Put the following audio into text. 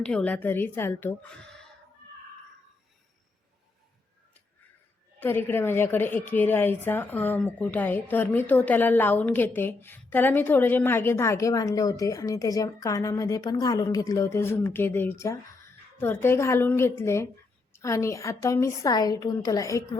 ठेवला तरी चालतो. तर इकडे माझ्याकडे एकवीरा आईचा मुकुट आहे, तर मी तो त्याला लावून घेते. त्याला मी थोडेसे मागे धागे बांधले होते आणि त्याच्या कानामध्ये पण घालून घेतले होते झुमके देवीच्या, तर ते घालून घेतले. आणि आता मी साईडून त्याला एक.